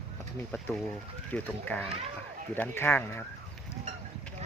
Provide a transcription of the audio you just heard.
แล้วก็มีประตูอยู่ตรงกลางอยู่ด้านข้างนะครับ